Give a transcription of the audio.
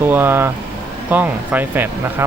ตัว กล้องไฟแฟลชนะครับ